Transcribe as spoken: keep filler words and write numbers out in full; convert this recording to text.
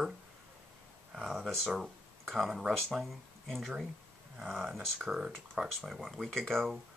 Uh, this is a common wrestling injury, uh, and this occurred approximately one week ago.